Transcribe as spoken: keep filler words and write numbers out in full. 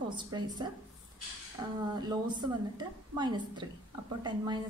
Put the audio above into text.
Cost price. Loss വന്നിട്ട് minus three. അപ്പോൾ ten minus.